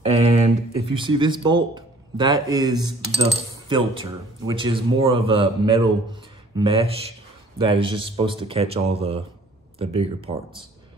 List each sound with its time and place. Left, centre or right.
0.0 s a man's voice: centre